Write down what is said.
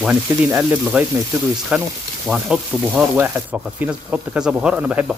وهنبتدي نقلب لغاية ما يبتدوا يسخنوا، وهنحط بهار واحد فقط. في ناس بتحط كذا بهار، أنا بحب.